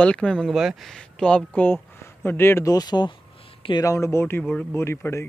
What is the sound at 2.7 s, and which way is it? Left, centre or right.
Speech, left.